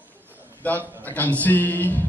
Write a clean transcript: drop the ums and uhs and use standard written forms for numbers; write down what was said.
That I can see.